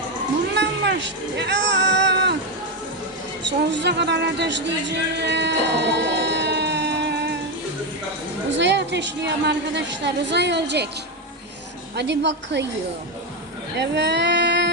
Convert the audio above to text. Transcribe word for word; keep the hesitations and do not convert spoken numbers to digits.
Bundan başlıyor. Sonsuza kadar ateşleyeceğiz. Uzayı ateşliyorum arkadaşlar. Uzay ölecek. Hadi bakayım. Evet.